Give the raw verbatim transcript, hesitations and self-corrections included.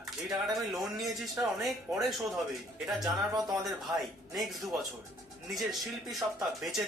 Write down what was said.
যেই টাকাটা আমি লোন নিয়েছি সেটা অনেক পরে শোধ হবে। এটা জানার পর তোমাদের ভাই নেক্সট দু বছর নিজের শিল্পী সত্তা বেঁচে।